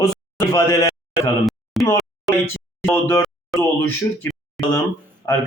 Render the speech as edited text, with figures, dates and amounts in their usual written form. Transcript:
O zaman ifadelere bakalım. 1 mol 2 O4 oluşur ki bakalım.